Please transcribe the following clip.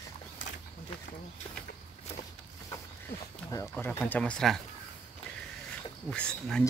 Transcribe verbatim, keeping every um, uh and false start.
Ora kanca mesra. Us, nanjak.